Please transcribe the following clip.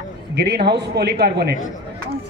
Green house polycarbonate.